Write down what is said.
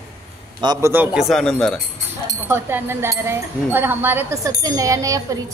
आप बताओ, कैसा आनंद आ रहा है? बहुत आनंद आ रहा है और हमारा तो सबसे नया नया परिचय।